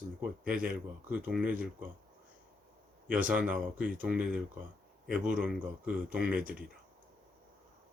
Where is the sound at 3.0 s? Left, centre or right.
Centre.